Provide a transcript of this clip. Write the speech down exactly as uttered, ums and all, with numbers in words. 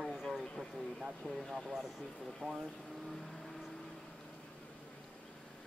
Very, very quickly, not shaving off a lot of speed for the corners.